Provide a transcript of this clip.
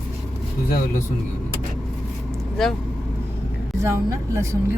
तुझा लसूण घेऊन ये. जाऊ जाऊन ना लसूण.